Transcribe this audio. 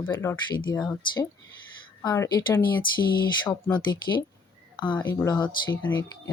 Lottery দেওয়া হচ্ছে। আর এটা নিয়েছি স্বপ্ন থেকে। এগুলো হচ্ছে এখানে।